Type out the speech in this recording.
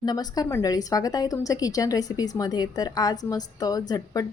नमस्कार मंडळी, स्वागत आहे तुमचं किचन रेसिपीजमध्ये. तर आज मस्त झटपट.